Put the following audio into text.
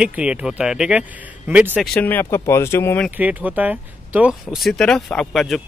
ही create होता है, ठीक है। मिड सेक्शन में आपका positive moment create होता है, तो उसी तरफ आपका जो